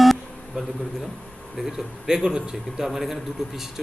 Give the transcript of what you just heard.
বন্ধ করে দিলাম। দেখেছো, রেকর্ড হচ্ছে, কিন্তু আমার এখানে দুটো পিসি।